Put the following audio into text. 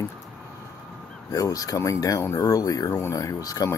It was coming down earlier when I was coming.